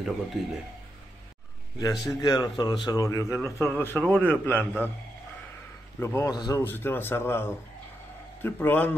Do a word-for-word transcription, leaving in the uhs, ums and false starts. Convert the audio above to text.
Hidrocotile. Y así queda nuestro reservorio, que nuestro reservorio de planta lo podemos hacer un sistema cerrado. Estoy probando.